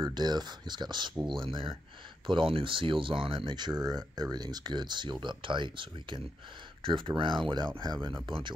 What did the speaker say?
Diff. He's got a spool in there. Put all new seals on it, make sure everything's good, sealed up tight so he can drift around without having a bunch of